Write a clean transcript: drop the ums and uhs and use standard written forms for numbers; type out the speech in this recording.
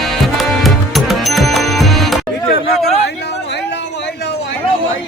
વિચાર ના કરો.